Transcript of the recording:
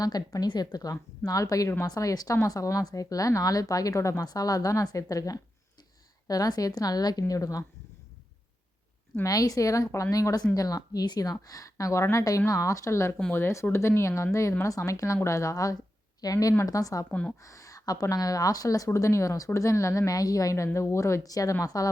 Cut பண்ணி சேர்த்துக்கலாம். 4 பாக்கெட்டோட masala, extra மசாலாலாம் சேர்க்கல, 4 பாக்கெட்டோட மசாலா தான் நான் சேர்த்துருக்கேன். இதெல்லாம் சேர்த்து நல்லா கிண்டி விடலாம். மேகி செய்யலாம் குழந்தைங்க கூட செஞ்சிடலாம், ஈஸி தான். நான் கொரோனா டைமில் ஹாஸ்டலில் இருக்கும்போது சுடுதண்ணி அங்கே வந்து இது மாதிரிலாம் சமைக்கலாம் கூடாது, கேண்டீன் மட்டும் தான் சாப்பிட்ணும். அப்போ நாங்கள் ஹாஸ்டலில் சுடுதண்ணி வரும், சுடுதண்ணியில் வந்து மேகி வாங்கிட்டு வந்து ஊற வச்சு அதை மசாலா.